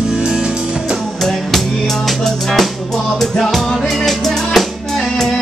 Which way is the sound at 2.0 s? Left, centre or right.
Centre.